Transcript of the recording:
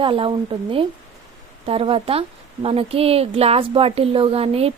అలా ఉంటుంది. తర్వాత మనకి గ్లాస్ బాటిల్లో కానీ